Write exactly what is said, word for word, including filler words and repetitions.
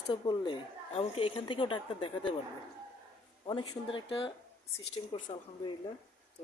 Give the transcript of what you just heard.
পড়লে এমনকি এখান থেকেও ডাক্তার দেখাতে পারবে। অনেক সুন্দর একটা সিস্টেম করছে আলহামদুলিল্লাহ।